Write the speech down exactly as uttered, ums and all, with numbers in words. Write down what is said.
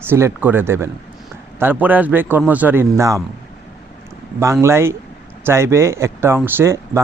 Select করে দেবেন। তারপরে আসবে কর্মচারীর নাম, বাংলায় চাইবে একটা অংশে।